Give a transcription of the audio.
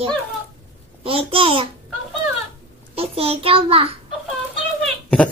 애기요. 애기 봐.